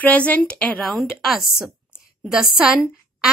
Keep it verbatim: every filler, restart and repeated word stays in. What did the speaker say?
present around us. The sun.